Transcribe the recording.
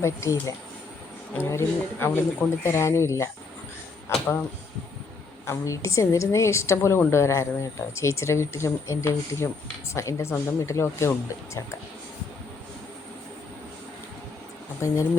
പറ്റിയില്ല. അവരും അവിടെ നിന്ന് കൊണ്ടു തരാനും ഇല്ല. അപ്പം വീട്ടിൽ ചെന്നിരുന്നെങ്കിൽ ഇഷ്ടം പോലെ കൊണ്ടുവരാമായിരുന്നു കേട്ടോ. ചേച്ചിയുടെ വീട്ടിലും എന്റെ വീട്ടിലും എന്റെ സ്വന്തം വീട്ടിലും ഒക്കെ ഉണ്ട് ചക്ക. അപ്പം എന്നാലും.